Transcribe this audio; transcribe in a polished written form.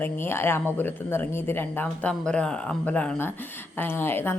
രാമപുരത്ത് നിന്ന് ഇറങ്ങി. ഇത് രണ്ടാമത്തെ അമ്പലമാണ്.